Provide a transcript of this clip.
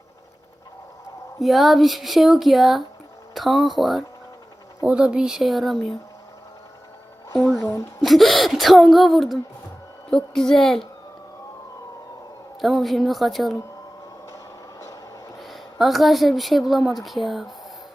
Ya hiçbir şey yok ya. Tank var. O da bir işe yaramıyor. Onlon. Tanka vurdum. Çok güzel. Tamam, şimdi kaçalım. Arkadaşlar, bir şey bulamadık ya.